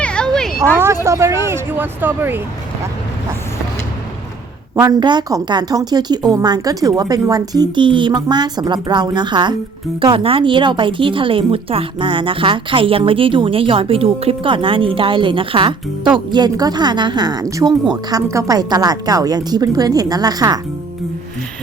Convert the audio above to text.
Oh wait. อ๋อ strawberry, you want strawberry? ไปไป วันแรกของการท่องเที่ยวที่โอมานก็ถือว่าเป็นวันที่ดีมากๆสำหรับเรานะคะ ก่อนหน้านี้เราไปที่ทะเลมุตรามานะคะ ใครยังไม่ได้ดูเนี่ยย้อนไปดูคลิปก่อนหน้านี้ได้เลยนะคะ ตกเย็นก็ทานอาหารช่วงหัวค่ำก็ไปตลาดเก่าอย่างที่เพื่อนๆเห็นนั่นแหละค่ะ